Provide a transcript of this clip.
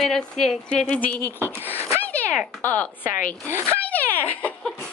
Little six, little Zeke. Hi there! Oh, sorry. Hi there!